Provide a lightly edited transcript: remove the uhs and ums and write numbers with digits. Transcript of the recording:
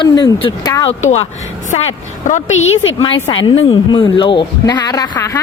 1.9 ตัว Z รถปี 20 ไมล์110,000 โลนะคะ ราคา